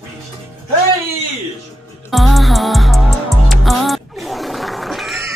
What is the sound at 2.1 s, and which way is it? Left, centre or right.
Music, centre.